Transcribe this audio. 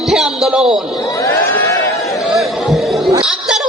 আন্দোলন। আক্তার।